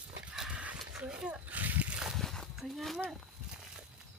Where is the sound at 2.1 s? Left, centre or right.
Centre.